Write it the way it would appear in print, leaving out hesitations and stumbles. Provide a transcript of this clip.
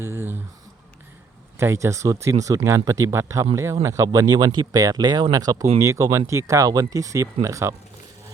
อ ใกล้จะสุดสิ้นสุดงานปฏิบัติธรรมแล้วนะครับ วันนี้วันที่ 8 แล้วนะครับพรุ่งนี้ก็วันที่ 9 วันที่ 10 นะครับ